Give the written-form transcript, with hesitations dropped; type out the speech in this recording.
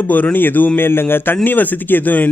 போருன்னு எதுவுமே இல்லைங்க. தண்ணி வசதிக்கு எதுவும்.